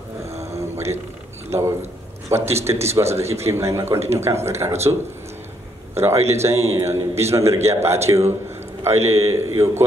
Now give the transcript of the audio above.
मैले लगभग 32-33 वर्षदेखि फिल्म लाइनमा कन्टिन्यू काम गरिरहेको छु र अहिले चाहिँ अनि बिचमा मेरो ग्याप भएको थियो। अहिले यो।